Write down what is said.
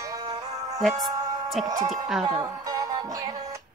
Let's take it to the other one.